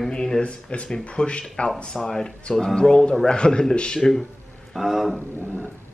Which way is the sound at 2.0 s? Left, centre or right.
Centre.